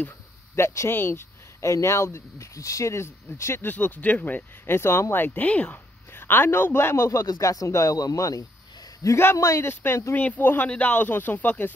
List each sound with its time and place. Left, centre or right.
0.6 s speech: left
3.6 s speech: left
4.7 s a man's voice: left
7.2 s speech: left
9.0 s a man's voice: left
10.1 s speech: left